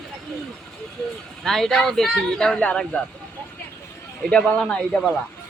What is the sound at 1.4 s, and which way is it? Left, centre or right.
Speech, centre.